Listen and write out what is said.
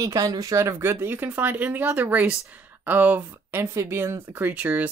Any kind of shred of good that you can find in the other race of amphibian creatures.